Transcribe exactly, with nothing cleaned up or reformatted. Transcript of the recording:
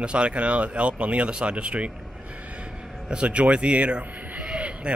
The side of the canal is Elk on the other side of the street. That's a Joy Theater. They have